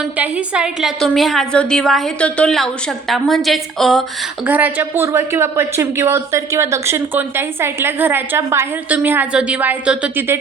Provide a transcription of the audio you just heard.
कोणत्याही साईडला तुम्ही हा जो दिवा आहे तो तो लावू शकता. म्हणजेच घराच्या पूर्व किंवा पश्चिम किंवा उत्तर किंवा दक्षिण कोणत्याही साईडला घराच्या बाहेर तुम्ही हा जो दिवा आहे तो तो तिथे.